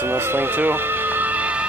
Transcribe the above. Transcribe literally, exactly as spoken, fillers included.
In this thing too.